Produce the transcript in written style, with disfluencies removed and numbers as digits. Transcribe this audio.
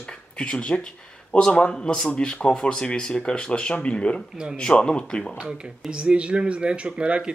Küçülecek. O zaman nasıl bir konfor seviyesiyle karşılaşacağım bilmiyorum. Anladım. Şu anda mutluyum ama. Okey. İzleyicilerimizin en çok merak